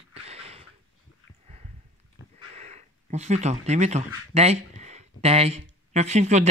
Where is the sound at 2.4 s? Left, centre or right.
Centre.